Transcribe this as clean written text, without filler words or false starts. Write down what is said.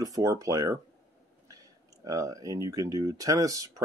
To 4 player. And you can do tennis,